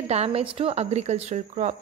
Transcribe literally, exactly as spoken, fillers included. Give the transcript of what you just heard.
Damage to agricultural crops.